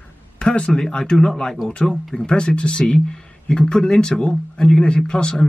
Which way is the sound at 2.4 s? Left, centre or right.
Left.